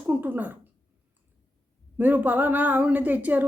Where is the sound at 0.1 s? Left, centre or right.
Right.